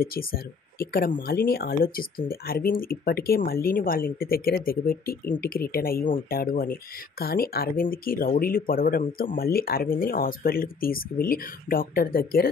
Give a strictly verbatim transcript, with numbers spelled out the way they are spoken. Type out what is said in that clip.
చేశారు. ఇక్కడ మాలిని ఆలోచిస్తుంది, అరవింద్ ఇప్పటికే మల్లిని వాళ్ళ ఇంటి దగ్గర దిగబెట్టి ఇంటికి రిటర్న్ అయ్యి ఉంటాడు అని. కానీ అరవింద్కి రౌడీలు పొడవడంతో మళ్ళీ అరవింద్ని హాస్పిటల్కి తీసుకువెళ్ళి డాక్టర్ దగ్గర.